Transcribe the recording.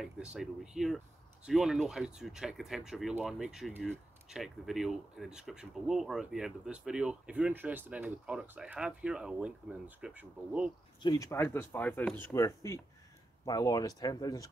This side over here. So you want to know how to check the temperature of your lawn, make sure you check the video in the description below or at the end of this video. If you're interested in any of the products I have here, I will link them in the description below. So each bag does 5,000 square feet. My lawn is 10,000